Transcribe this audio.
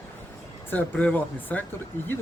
Це приватний сектор і їду.